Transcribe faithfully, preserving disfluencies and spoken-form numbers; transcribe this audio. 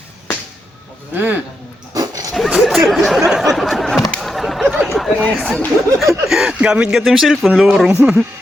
Mm. Gamit ka tim cellphone, lurong.